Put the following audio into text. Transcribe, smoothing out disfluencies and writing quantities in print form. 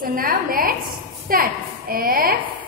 So now let's start. F.